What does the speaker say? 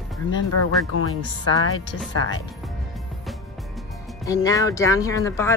Remember, we're going side to side. And now down here on the bottom,